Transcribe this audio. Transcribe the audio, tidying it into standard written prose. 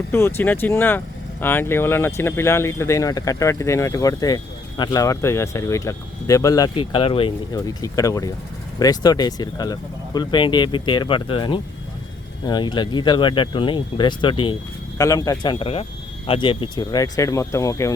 చుట్టూ చిన్న చిన్న అంటే ఎవరన్నా చిన్న పిల్లలు ఇట్లా దేని బట్టి కట్టబట్టి దేని బట్టి కొడితే అట్లా పడుతుంది కదా సార్. ఇగో ఇట్లా దెబ్బలు తాకి కలర్ పోయింది. ఇగో ఇట్లా ఇక్కడ కూడా ఇగో బ్రష్ తోటి వేసిర్రు colour. Full paint వేపిస్తే ఏర్పడుతుందని ఇట్లా గీతలు పడ్డట్టున్నాయి. బ్రష్ తోటి కలం టచ్ అంటారుగా, అది చేయించారు. రైట్ సైడ్ మొత్తం ఓకే.